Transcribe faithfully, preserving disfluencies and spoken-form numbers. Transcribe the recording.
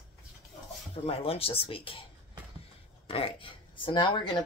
for my lunch this week. All right, so now we're gonna